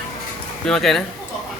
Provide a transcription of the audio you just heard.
Pergi makan eh.